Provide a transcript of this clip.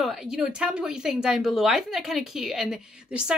You know, tell me what you think down below. I think they're kind of cute and they're